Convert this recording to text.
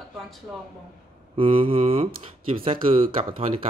អត់ទាន់ឆ្លងបង។ ជាពិសេសគឺកាត់បន្ថយនៃការ